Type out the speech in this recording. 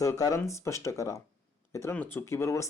कारण स्पष्ट करा. मित्रांनो, चुकीबरोबर.